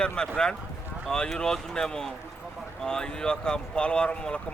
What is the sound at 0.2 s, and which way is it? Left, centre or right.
Speech, centre.